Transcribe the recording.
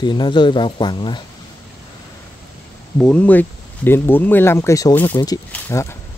Thì nó rơi vào khoảng 40 đến 45 cây số nha quý anh chị. Đó.